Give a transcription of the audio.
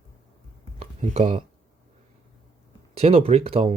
그러니까 Zener breakdown.